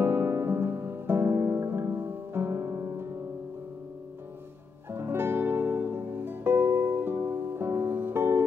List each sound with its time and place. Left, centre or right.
0.0 s music: right
4.9 s music: right